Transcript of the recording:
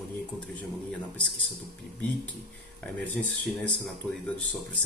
E contra-hegemonia na pesquisa do PIBIC, a emergência chinesa na atualidade só apresenta.